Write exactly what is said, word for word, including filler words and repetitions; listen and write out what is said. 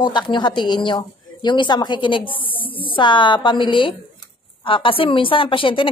Utak nyo, hatiin nyo. Yung isa makikinig sa family. Ah, kasi minsan ang pasyente.